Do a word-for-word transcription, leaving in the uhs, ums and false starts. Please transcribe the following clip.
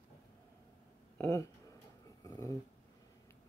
어? 어.